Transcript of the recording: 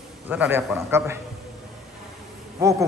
Rất là đẹp và đẳng cấp này. Vô cùng.